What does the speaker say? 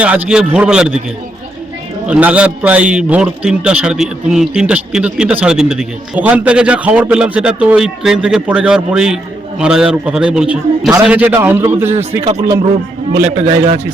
আজকে ভোরবেলার দিকে নাগাদ প্রায় ভোর 3টা 3:30 3টা 3:30 দিকে ওখান থেকে যা খবর পেলাম সেটা তো ওই ট্রেন থেকে পড়ে যাওয়ার পরেই মারা যাওয়ার কথাটাই বলছে। মারা গেছে এটা অন্ধ্রপ্রদেশের শ্রীকাকুলাম রোড বলে একটা জায়গা আছে।